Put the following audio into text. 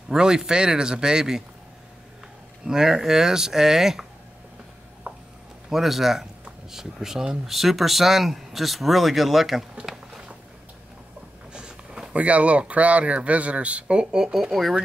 Really faded as a baby. And there is a, what is that? Super Sun. Super Sun, just really good looking. We got a little crowd here, visitors. Oh, oh, oh, oh, here we